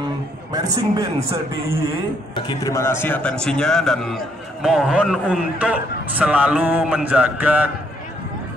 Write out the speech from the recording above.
Marching Band se-DIY. Lagi terima kasih atensinya dan mohon untuk selalu menjaga.